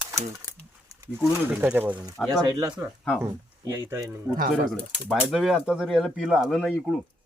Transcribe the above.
इकडूनच आहे. तिकडच्या बाजूने. या साईडलाच ना? हा. या इथं आहे नाही. उत्तरेकडे. Bye the way, आता जर याला पिलं आलं नाही इकडून.